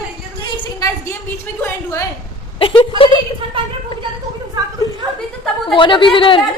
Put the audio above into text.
एक second guys, game बीच में क्यों एंड हुआ है? अगर एक इंसान बैंकरप्ट हो भी जाता तो भी नुकसान तो अभी तो तब होता Wanna be winner.